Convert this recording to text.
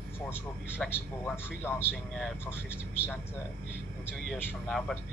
force will be flexible and freelancing for 50% in 2 years from now. But